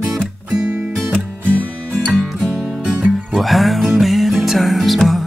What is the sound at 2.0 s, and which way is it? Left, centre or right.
Music, right.